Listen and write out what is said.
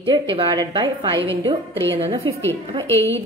Divided by 5 into 3 എന്ന് പറഞ്ഞാൽ 15. അപ്പൊ 8.